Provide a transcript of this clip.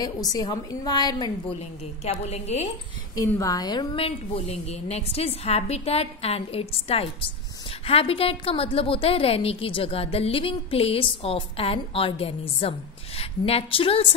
उसे हम इन्वायरमेंट बोलेंगे। क्या बोलेंगे? इन्वायरमेंट बोलेंगे। Next is habitat and its types. Habitat का मतलब होता है रहने की जगह, the living place of an organism. Natural.